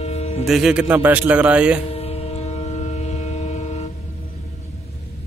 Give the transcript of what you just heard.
देखिए कितना बेस्ट लग रहा है ये।